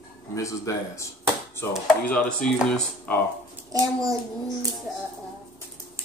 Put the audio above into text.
Mrs. Dash. So these are the seasonings. And we'll use.